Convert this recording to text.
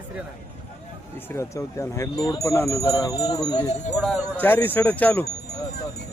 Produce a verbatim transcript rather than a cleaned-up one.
तिसऱ्या चौथ्या नाही, लोड पण आणं जरा उघडून गेली. चारही सड चालू.